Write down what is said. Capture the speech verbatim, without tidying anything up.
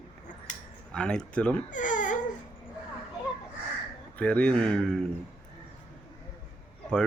அனைத்திலும் பெரும்.